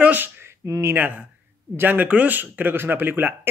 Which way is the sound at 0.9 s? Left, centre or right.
Right.